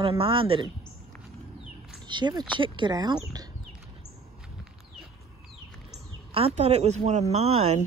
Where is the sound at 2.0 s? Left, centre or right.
Centre.